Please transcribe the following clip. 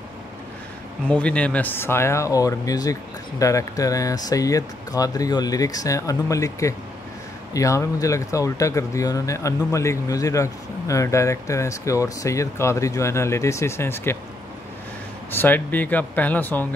Movie name है साया और म्यूज़िक डायरेक्टर हैं सैयद कादरी और लिरिक्स हैं अनु मलिक के। यहाँ पे मुझे लगता है उल्टा कर दिया उन्होंने, अनु मलिक म्यूज़िक डायरेक्टर हैं इसके और सैयद कादरी जो है ना लिरिसिस्ट हैं इसके। साइड बी का पहला सॉन्ग।